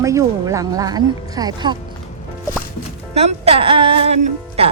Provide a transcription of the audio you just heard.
มาอยู่หลังร้านขายผัก น้ำตาลน้ำตา